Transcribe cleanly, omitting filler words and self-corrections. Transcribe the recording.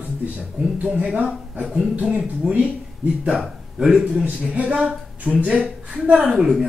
무슨 뜻이야? 공통해가, 아니, 공통인 부분이 있다. 연립부등식의 해가 존재한다라는 걸 의미하는.